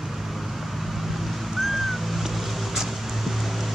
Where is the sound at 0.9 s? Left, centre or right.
Centre.